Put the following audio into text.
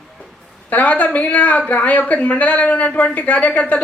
తర్వాత మిగిలిన ఆ యొక్క మండలాలలో ఉన్నటువంటి కార్యకర్తలు.